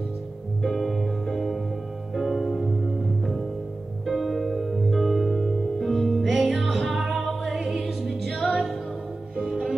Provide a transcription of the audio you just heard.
May your heart always be joyful.